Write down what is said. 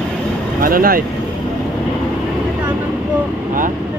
Ano, Nay? Salamat po. Ha?